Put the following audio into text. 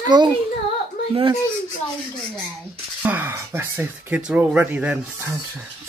School? Look, my thing's going away. Oh, best see if the kids are all ready then. It's time to